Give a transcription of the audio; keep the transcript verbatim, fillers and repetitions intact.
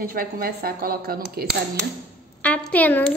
A gente vai começar colocando o que, Sarinha? Apenas.